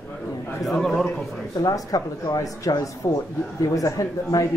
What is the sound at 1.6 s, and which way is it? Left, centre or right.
Speech, left.